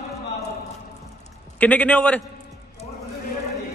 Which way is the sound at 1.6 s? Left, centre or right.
Centre.